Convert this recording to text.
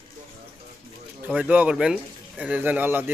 সবাই দোয়া করবেন এদের যেন আল্লাহ।